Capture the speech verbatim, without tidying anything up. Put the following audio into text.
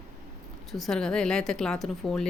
చూసారు కదా ఎలా అయితే క్లాత్ను ఫోల్డ్.